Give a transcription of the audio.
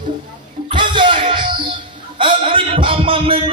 Close your eyes. Every permanent.